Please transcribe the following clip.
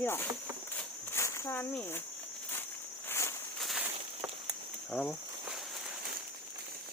พี่น้อง ทานมี เอามา